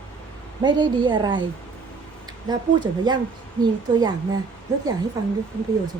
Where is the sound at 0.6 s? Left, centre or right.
Centre.